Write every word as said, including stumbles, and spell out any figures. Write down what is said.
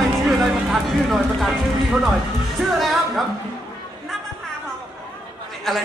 ชื่ออะไรประกาศชื่อหน่อยประกาศชื่อพี่เขาหน่อย ชื่ออะไรครับครับ นภพาพอ อะไร